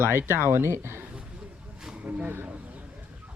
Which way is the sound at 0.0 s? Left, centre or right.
Right.